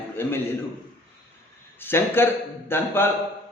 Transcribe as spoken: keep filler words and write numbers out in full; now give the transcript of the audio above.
ఎమ్మెల్యేలు శంకర్ ధన్పాల్.